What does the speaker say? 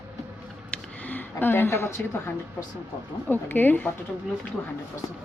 আর প্যান্টটা পাচ্ছে কিন্তু 100% কটন। দোপাট্টাগুলো কিন্তু 100%।